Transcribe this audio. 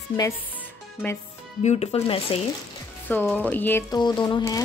Mess mess beautiful mess है ये। सो ये तो दोनों हैं।